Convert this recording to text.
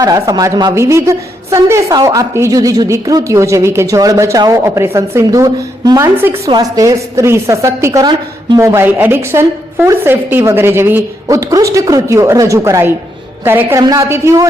સમાજમાં વિવિધ સંદેશાઓ આપતી જુદી જુદી કૃતિઓ જેવી કે જળ બચાવો, ઓપરેશન સિંદૂર, માનસિક સ્વાસ્થ્ય, સ્ત્રી સશક્તિકરણ, mobile addiction, food safety વગેરે જેવી ઉત્કૃષ્ટ કૃતિઓ રજૂ કરાઈ. કાર્યક્રમના અતિથિઓ.